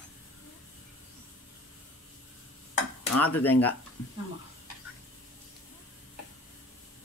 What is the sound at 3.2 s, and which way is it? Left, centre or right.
Speech, centre.